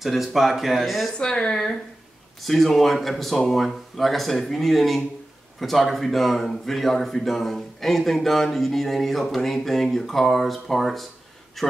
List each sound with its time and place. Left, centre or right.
0.0 s speech: centre
1.1 s speech: centre
2.4 s speech: centre